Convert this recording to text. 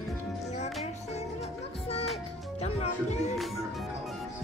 You are gonna see what it looks like. Drum roll, please.